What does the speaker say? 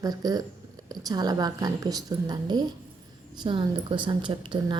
Work చాలా బాగా కనిపిస్తుందండి. సో అందుకోసం చెప్తున్నాను.